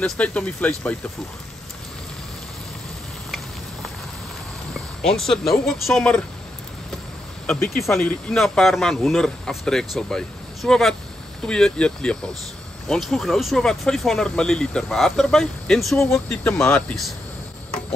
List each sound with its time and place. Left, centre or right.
0.0 s speech: centre
4.7 s speech: centre
7.4 s speech: centre